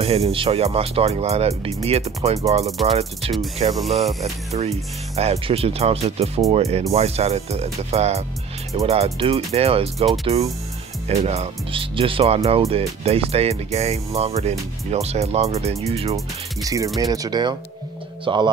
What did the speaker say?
Ahead and show y'all my starting lineup. It'd be me at the point guard, LeBron at the 2, Kevin Love at the 3. I have Tristan Thompson at the 4, and Whiteside at the 5. And what I do now is go through and just so I know that they stay in the game longer than, you know what I'm saying, longer than usual. You see their minutes are down. So all